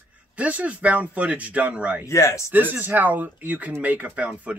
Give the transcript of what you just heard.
This is found footage done right. Yes. This is how you can make a found footage.